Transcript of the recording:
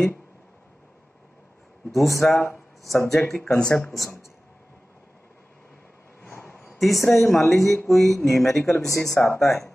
दूसरा सब्जेक्ट के कंसेप्ट को समझिए। तीसरा, ये मान लीजिए कोई न्यूमेरिकल विशेष आता है।